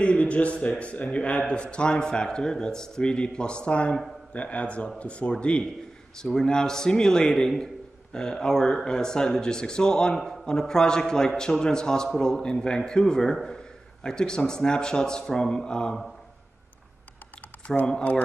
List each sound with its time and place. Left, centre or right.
0.0 s a man's voice: left
17.7 s a man's voice: centre